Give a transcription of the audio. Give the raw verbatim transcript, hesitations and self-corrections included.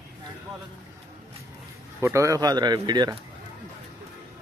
Photo కాదురా, వీడియోరా.